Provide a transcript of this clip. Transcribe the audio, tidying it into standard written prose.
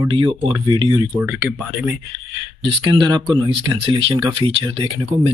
Audio और video recorder के बारे में, जिसके अंदर आपको नॉइज़ कैंसिलेशन का फीचर देखने को मिल।